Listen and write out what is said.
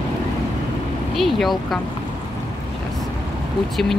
И елка. Сейчас утемню.